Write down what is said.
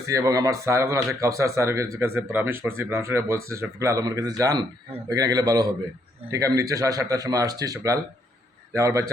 এবং আমার স্যার এখন আছে, কাউসার স্যারের কাছে পরামর্শ করছি, পরামর্শ করে বলছে শফিকুল আলমের কাছে যান, ওইখানে গেলে ভালো হবে। ঠিক আমি নিচে 7:30টার সময় আসছি সকাল, যে আমার বাচ্চা।